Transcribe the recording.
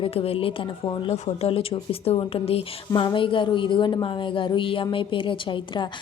వెళ్ళి తన ఫోన్లో ఫోటోలు చూపిస్తూ ఉంటుంది. మామయ్య గారు, ఇదిగోండి మామయ్య గారు, ఈ అమ్మాయి పేరే చైత్ర.